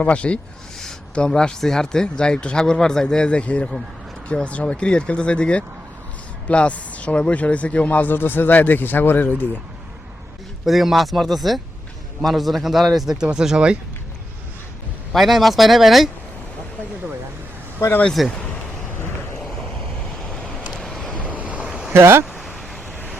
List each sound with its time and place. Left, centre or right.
0.0 s speech: left
10.7 s speech: centre
15.1 s speech: centre
18.2 s speech: centre
20.1 s vehicle: centre
21.2 s waves: right
21.7 s vehicle: centre
21.9 s speech: right
22.4 s a sound: centre